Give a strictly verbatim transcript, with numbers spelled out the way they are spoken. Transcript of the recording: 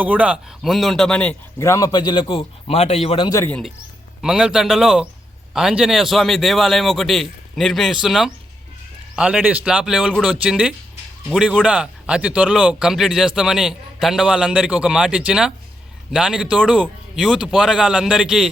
కూడా ముందుంటామని గ్రామ ప్రజలకు మాట ఇవ్వడం జరిగింది. మంగళతండలో ఆంజనేయ స్వామి దేవాలయం ఒకటి నిర్మిస్తున్నాం. Already slab level కూడా వచ్చింది. గుడి కూడా అతి త్వరలో కంప్లీట్ చేస్తామని తండ వాళ్ళందరికీ ఒక మాట ఇచ్చిన, దానికి తోడు యూత్ పోరగాళ్ళందరికీ.